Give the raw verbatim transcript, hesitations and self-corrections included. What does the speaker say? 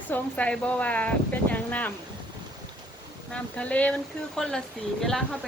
สงสัยบ่ว่าเป็นหยังน้ำน้ำทะเลมันคือคนละสีเวลาเข้าไป